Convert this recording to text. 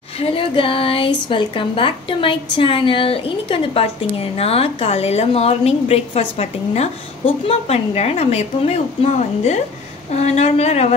Hello guys, welcome back to my channel. இன்றைக்கி வந்து பார்த்தீங்கன்னா காலையில் மார்னிங் பிரேக்ஃபாஸ்ட் பார்த்தீங்கன்னா உப்புமா பண்ணுறேன். நம்ம எப்போவுமே உப்புமா வந்து நார்மலாக ரவை.